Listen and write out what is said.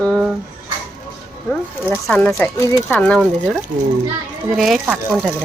ఇంకా సన్న సైజ్, ఇది సన్న ఉంది చూడు. ఇది రేట్ తక్కువ ఉంటుంది.